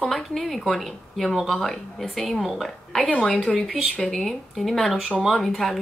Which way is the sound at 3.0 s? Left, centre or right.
Left.